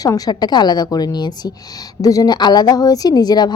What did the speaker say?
সংসারটাকে আলাদা করে নিয়েছি। দুজনে আলাদা হয়েছি, নিজেরা।